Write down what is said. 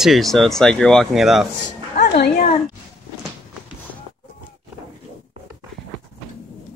Too, so it's like you're walking it off. Ano yan?